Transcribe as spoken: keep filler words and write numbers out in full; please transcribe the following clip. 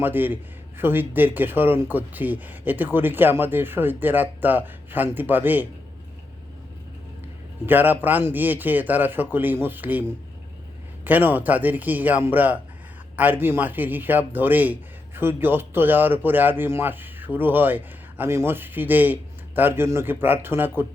আমাদের শহীদদেরকে স্মরণ করছি, এতে করে কি আমাদের শহীদদের আত্মা শান্তি পাবে? যারা প্রাণ দিয়েছে তারা সকলেই মুসলিম। কেন তাদেরকে আমরা আরবি মাসের হিসাব ধরে সূর্য অস্ত যাওয়ার পরে আরবি মাস শুরু হয়, আমি মসজিদে তার জন্য কি প্রার্থনা করছি?